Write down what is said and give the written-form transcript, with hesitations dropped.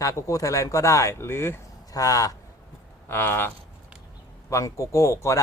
ชาโกโก้ไทยแลนด์ก็ได้ หรือชา วังโกโก้ก็ได้